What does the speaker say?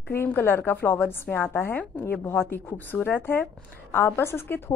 Cream colour का flower इसमें आता है। ये बहुत ही खूबसूरत है। आप बस इसके।